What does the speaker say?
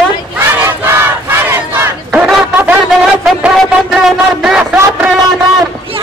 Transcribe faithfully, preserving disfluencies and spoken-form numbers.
खारेज गर, खारेज गर।